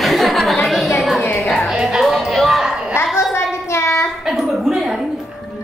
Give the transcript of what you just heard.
Nyanyi, nyanyi ya, Kak. Lagu selanjutnya. Gue berguna ya hari ini.